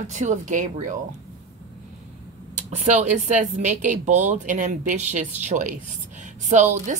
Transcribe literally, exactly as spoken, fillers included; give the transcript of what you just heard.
Two of Gabriel. So it says, make a bold and ambitious choice. So this